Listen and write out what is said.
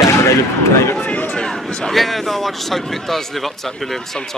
Can they look forward to? Yeah, no, I just hope it does live up to that billing. Sometimes.